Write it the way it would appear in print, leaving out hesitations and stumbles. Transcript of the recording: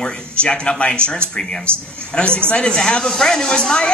Were jacking up my insurance premiums. And I was excited to have a friend who was my